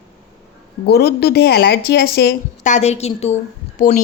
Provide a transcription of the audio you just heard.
গরুর দুধে অ্যালার্জি আসে তাদের কিন্তু পনির।